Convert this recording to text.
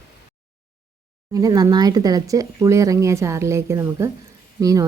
അങ്ങനെ നന്നായിട്ട് തിളച്ച് പുളി ഇറങ്ങിയ ചാറിലേക്ക് നമുക്ക് മീൻ.